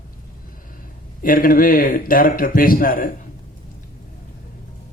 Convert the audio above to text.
ஏற்கனவே டைரக்டர் பேசினார்.